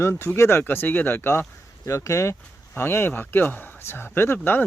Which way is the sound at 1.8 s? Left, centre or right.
Left.